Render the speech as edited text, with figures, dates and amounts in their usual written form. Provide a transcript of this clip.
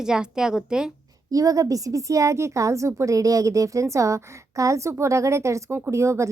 ಜಾಸ್ತಿ ಆಗುತ್ತೆ. ಇವಾಗ ಬಿಸಿ ಬಿಸಿಯಾಗಿ ಕಾಲು ಸೂಪು ರೆಡಿಯಾಗಿದೆ ಫ್ರೆಂಡ್ಸ್. ಕಾಲು ಸೂಪ್ ಹೊರಗಡೆ ತರಿಸ್ಕೊಂಡು ಕುಡಿಯೋ ಬದಲು.